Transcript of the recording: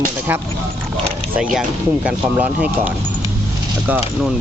หมดนะครับ ใส่ยางหุ้มกันความร้อนให้ก่อน แล้วก็นู่น